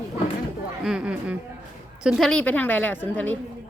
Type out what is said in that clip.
สุนทรีไปทางใดแล้ว สุนทรี